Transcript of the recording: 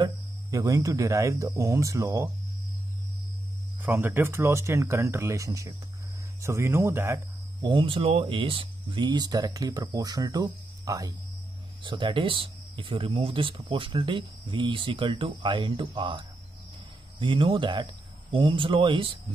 We are going to derive the Ohm's law from the drift velocity and current relationship. So we know that Ohm's law is V is directly proportional to I. So that is, if you remove this proportionality, V is equal to I into R. We know that Ohm's law is